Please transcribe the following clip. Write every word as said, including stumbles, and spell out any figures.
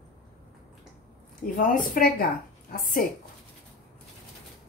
E vão esfregar a seco.